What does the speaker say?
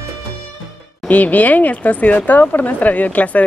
Y bien, esto ha sido todo por nuestra videoclase.